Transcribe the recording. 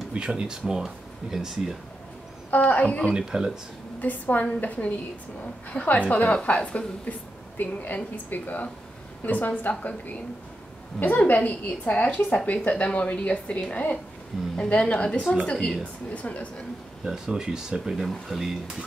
Which one eats more? You can see. How many pellets? This one definitely eats more. How I tell them apart is because of this thing and he's bigger. This one's darker green. This one barely eats. I actually separated them already yesterday night. And then this one still eats. This one doesn't. Yeah, so she separated them early.